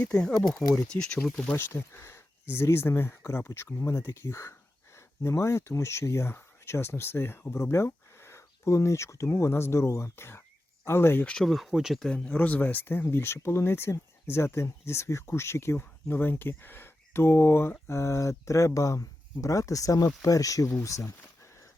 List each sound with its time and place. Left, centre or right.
0.0 s speech: centre
0.6 s speech: left
1.5 s speech: left
11.4 s speech: centre
12.0 s speech: centre; by 15.8 s left
15.8 s speech: left
20.8 s speech: left